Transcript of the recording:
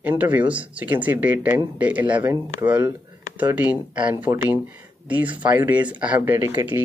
Interviews, so you can see day 10, day 11, 12, 13 and 14. These 5 days I have dedicatedly